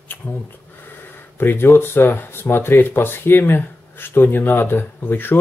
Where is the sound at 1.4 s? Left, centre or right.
Left.